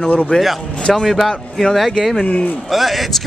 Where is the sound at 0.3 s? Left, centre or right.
Left.